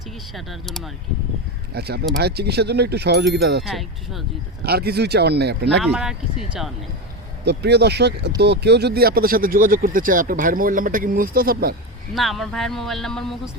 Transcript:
চিকিৎসাটার জন্য আর কি। আচ্ছা, আপনার ভাইয়ের চিকিৎসার জন্য একটু সহযোগিতা যাচ্ছে। হ্যাঁ, একটু সহযোগিতা চাচ্ছি। আর কিছুই চাওয়ার নেই আপনার নাকি? না, আমার আর কিছুই চাওয়ার নেই। তো প্রিয় দর্শক, তো কেউ যদি আপনাদের সাথে যোগাযোগ করতে চায়, আপনার ভাইয়ের মোবাইল নাম্বারটা কি মুখস্থ আছে আপনার? না, আমার ভাইয়ের মোবাইল নাম্বার মুখস্থ।